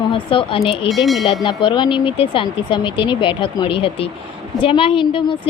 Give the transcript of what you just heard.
મહોત્સવ અને ઈદે મિલાદના પર્વ નિમિત્તે શાંતિ સમિતિની બેઠક મળી હતી, જેમાં હિન્દુ મુસ્લિમ.